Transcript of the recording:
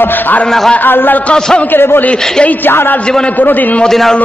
আর না হয় আল্লাহর কসম করে বলি, এই চেহারার জীবনে কোনোদিন মদিনার।